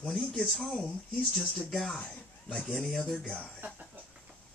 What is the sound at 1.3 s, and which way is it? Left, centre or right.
Speech, centre.